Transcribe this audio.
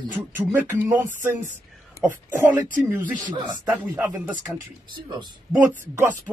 To make nonsense of quality musicians that we have in this country. Serious. Both gospel.